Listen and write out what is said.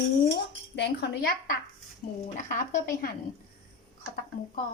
แดงขออนุญาตตักหมูนะคะ เพื่อไปหั่น ขอตักหมูก่อน